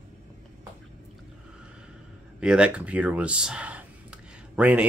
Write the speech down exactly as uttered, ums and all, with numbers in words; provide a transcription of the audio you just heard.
Yeah, that computer was ran.